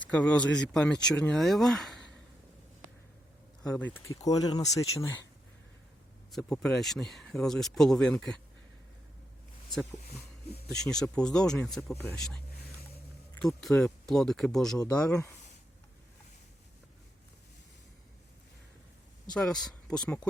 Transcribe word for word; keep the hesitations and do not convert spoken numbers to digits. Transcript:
Така в розрізі пам'ять Черняєва. Гарний такий колір насичений. Це поперечний розріз половинки. Це, точніше, повздовжній, це поперечний. Тут плодики Божого дару. Зараз посмакуємо.